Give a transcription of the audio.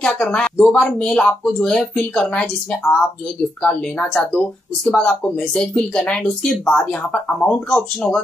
क्या करना है, दो बार मेल आपको जो है फिल करना है जिसमें आप जो है गिफ्ट कार्ड लेना चाहते हो। उसके बाद आपको मैसेज फिल करना है एंड उसके बाद यहाँ पर अमाउंट का ऑप्शन होगा।